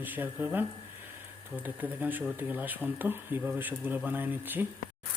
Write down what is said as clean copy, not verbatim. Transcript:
Share করবেন। তো দেখতে থাকেন শুরু থেকে লাস্ট পর্যন্ত। এইভাবে সবগুলো বানিয়ে নিচ্ছি।